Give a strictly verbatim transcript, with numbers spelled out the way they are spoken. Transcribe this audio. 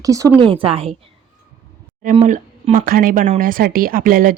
किसून घ्यायचा आहे. कॅरमल मखाणे बनवण्यासाठी आपल्याला.